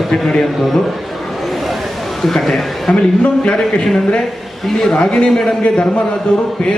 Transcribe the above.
Subject ನಡೆಯುವಂಥದ್ದು ಕತೆ. ಆಮೇಲೆ ಇನ್ನೊಂದು ಕ್ಲಾರಿಫಿಕೇಶನ್ ಅಂದರೆ, ಇಲ್ಲಿ ರಾಗಿಣಿ ಮೇಡಮ್ಗೆ ಧರ್ಮರಾಜ್ ಅವರು.